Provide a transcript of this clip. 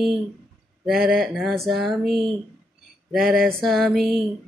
రర నా సామి రరసామి.